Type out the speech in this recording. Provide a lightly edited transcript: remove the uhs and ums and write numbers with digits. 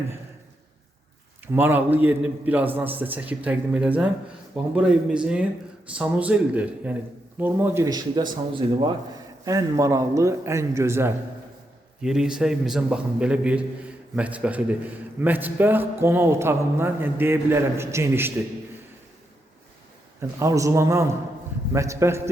Maraqlı yerini birazdan sizə çəkib təqdim edəcəm. Baxın, bura evimizin sanuzelidir. Yəni normal genişlikdə sanuzeli var. Ən maraqlı, ən gözəl yeri isə evimizin baxın belə bir mətbəxidir. Mətbəx qonaq otağından, yəni deyə bilərəm ki, genişdir. Yəni arzulanan mətbəxdir.